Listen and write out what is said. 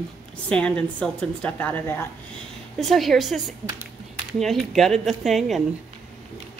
sand and silt and stuff out of that. And so here's his, you know, he gutted the thing and